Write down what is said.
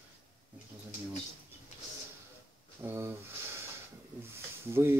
Зрозуміло. Ви